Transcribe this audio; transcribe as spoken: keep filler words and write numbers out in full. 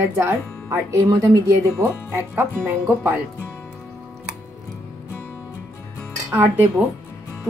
Jar, আর এর মধ্যে আমি দিয়ে দেব এক cup mango pulp, আর দেব।